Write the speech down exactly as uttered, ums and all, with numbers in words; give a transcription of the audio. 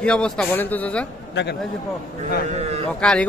কি অবস্থা বলেন তো চাচা? দেখেন। ও কার?